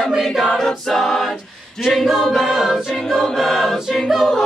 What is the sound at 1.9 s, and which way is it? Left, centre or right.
Choir, centre.